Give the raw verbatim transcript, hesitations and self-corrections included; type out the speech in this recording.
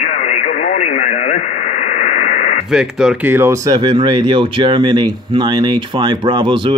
Germany. Good morning, mate, over. Victor Kilo seven Radio Germany, nine H five Bravo Zulu.